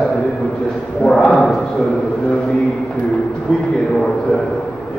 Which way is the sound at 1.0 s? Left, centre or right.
Centre.